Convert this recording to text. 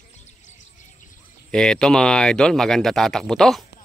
Ito mga idol, maganda tatakbo to.